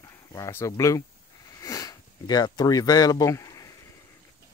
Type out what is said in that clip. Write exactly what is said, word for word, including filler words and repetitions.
Y S O Blue. Got three available.